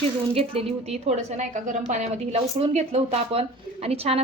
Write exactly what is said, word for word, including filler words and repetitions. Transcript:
शिजवून घेतलेली होती. थोडंसं नाही का गरम पाण्यामध्ये हिला उकळून घेतलं होतं आपण आणि छान.